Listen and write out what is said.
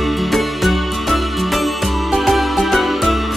(no speech)